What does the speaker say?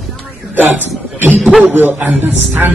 That people will understand.